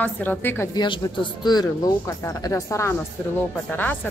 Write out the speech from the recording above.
Yra tai, kad viešbutis turi lauko restoranas turi lauko terasą.